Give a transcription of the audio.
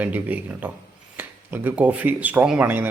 വേണ്ടി ഉപയോഗിക്കണം കേട്ടോ. നിങ്ങൾക്ക് കോഫി സ്ട്രോങ് വേണമെങ്കിൽ.